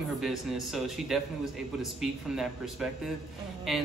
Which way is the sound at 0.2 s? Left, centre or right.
Centre.